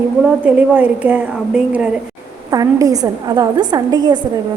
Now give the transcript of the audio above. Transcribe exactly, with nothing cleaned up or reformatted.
இவ்வளோ தெளிவாக இருக்க அப்படிங்கிறாரு. தண்டீசன், அதாவது சண்டிகேஸ்வரர்.